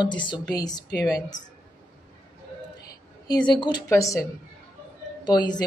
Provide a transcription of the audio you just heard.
Disobey his parents. He is a good person, but he is a.